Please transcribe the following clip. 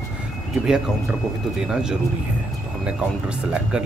क्योंकि भैया काउंटर को भी तो देना ज़रूरी है। तो हमने काउंटर सेलेक्ट कर।